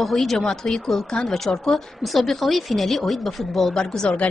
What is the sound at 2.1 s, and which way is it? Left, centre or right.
Speech, centre.